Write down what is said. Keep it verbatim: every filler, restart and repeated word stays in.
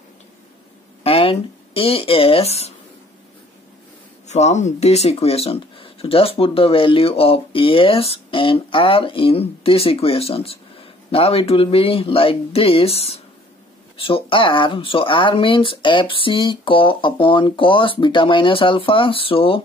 and A S from this equation. So just put the value of A S and R in these equations. Now it will be like this. So R, so R means F C co upon cos beta minus alpha. So